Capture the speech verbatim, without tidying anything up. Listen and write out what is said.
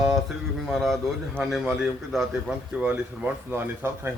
سری گرو مہاراج دو جہانے والی، امک داتے پنتھ کے والی، سربنس دانی سب تھائیں۔